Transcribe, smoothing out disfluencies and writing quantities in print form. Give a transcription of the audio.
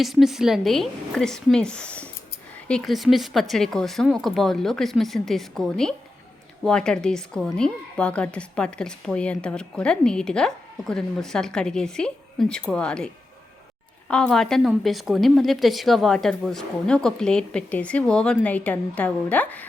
కిస్మిస్లు అండి, క్రిస్మస్. ఈ క్రిస్మస్ పచ్చడి కోసం ఒక బౌల్లో క్రిస్మస్ని తీసుకొని వాటర్ తీసుకొని బాగా డస్ట్ పార్టికల్స్ పోయేంత వరకు కూడా నీట్గా ఒక 2-3 సార్లు కడిగేసి ఉంచుకోవాలి. ఆ వాటర్ని వంపేసుకొని మళ్ళీ ఫ్రెష్గా వాటర్ పోసుకొని ఒక ప్లేట్ పెట్టేసి ఓవర్ నైట్ అంతా కూడా.